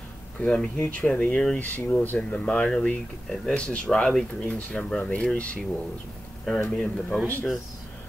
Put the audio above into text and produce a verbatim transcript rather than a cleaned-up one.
Because I'm a huge fan of the Erie Seawolves in the minor league, and this is Riley Green's number on the Erie Seawolves. And I made him the poster. Nice.